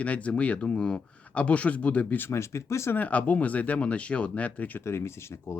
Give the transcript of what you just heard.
Кінець зими, я думаю, або щось буде більш-менш підписане, або ми зайдемо на ще одне 3-4 місячне коло.